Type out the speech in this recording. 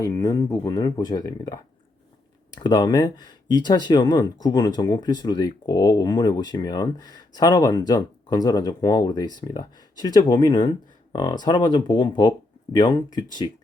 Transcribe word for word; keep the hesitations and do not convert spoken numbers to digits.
있는 부분을 보셔야 됩니다. 그 다음에 이 차 시험은 구분은 전공 필수로 되어 있고 원문에 보시면 산업안전, 건설안전공학으로 되어 있습니다. 실제 범위는 어, 산업안전보건법, 령, 규칙.